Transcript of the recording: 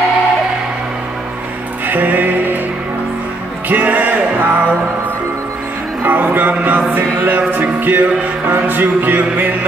Hey, get out. I've got nothing left to give, and you give me.